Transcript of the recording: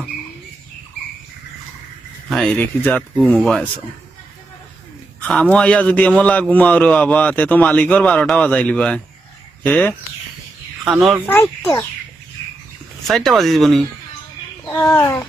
হায় রে, কি জাত ঘুম অবায়। কামো আইয়া যদি এমলা ঘুমাও রে বাবা, তে তো মালিকর বারোটা বাজাইলিবায়। হে? খানোর 4টা। 4টা বাজি যিবো নি?